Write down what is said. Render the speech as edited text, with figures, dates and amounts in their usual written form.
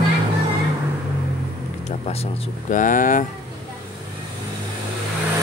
Kita pasang juga.